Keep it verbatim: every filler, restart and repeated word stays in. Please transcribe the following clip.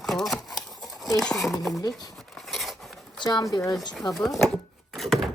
O beş yüz milimlik cam bir ölçü kabı.